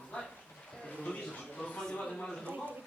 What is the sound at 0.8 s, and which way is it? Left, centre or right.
Speech, centre.